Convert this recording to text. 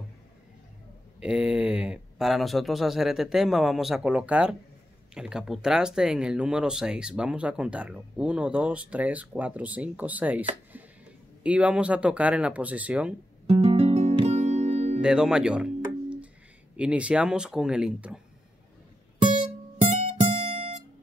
Para nosotros hacer este tema vamos a colocar el capotraste en el número 6. Vamos a contarlo. 1, 2, 3, 4, 5, 6. Y vamos a tocar en la posición de Do mayor. Iniciamos con el intro.